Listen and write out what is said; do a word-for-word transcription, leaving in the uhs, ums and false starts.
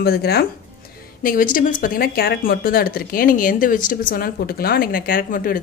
ஐம்பது கிராம். இன்றைக்கி வெஜிடபிள்ஸ் பார்த்தீங்கன்னா கேரட் மட்டும் தான் எடுத்திருக்கேன். நீங்கள் எந்த வெஜிடபிள்ஸ் வேணாலும் போட்டுக்கலாம். இன்றைக்கி நான் கேரட் மட்டும் எடுத்து.